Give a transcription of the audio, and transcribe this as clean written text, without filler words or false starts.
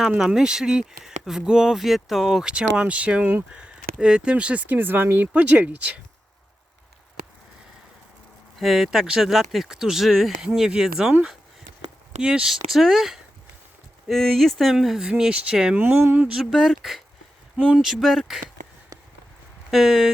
Miałam na myśli w głowie, to chciałam się tym wszystkim z Wami podzielić. Także dla tych, którzy nie wiedzą jeszcze, jestem w mieście Münchberg.